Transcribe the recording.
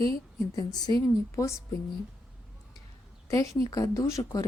Інтенсивні по спині. Техніка дуже корисна.